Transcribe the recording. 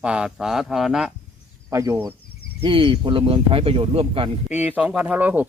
ป่าสาธารณะ ประโยชน์ที่พลเมืองใช้ประโยชน์ร่วมกัน ปี